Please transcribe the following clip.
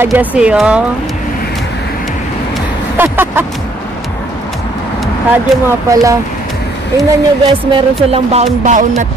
Jassy, oh. Hadyo mga pala. Tingnan nyo guys, meron silang baon-baon na.